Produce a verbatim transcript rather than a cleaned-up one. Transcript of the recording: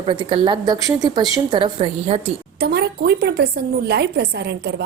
પ્રતિ કલાક દક્ષિણથી પશ્ચિમ તરફ રહી હતી. તમારા કોઈ પણ પ્રસંગનું લાઈવ પ્રસારણ કરવા.